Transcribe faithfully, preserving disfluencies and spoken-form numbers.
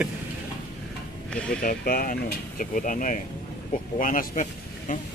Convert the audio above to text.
Nyebut apa anu, sebut anu ya. Wah, panas banget. Hah?